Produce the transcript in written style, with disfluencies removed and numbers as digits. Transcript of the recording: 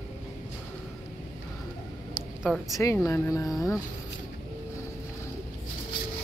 $13.99.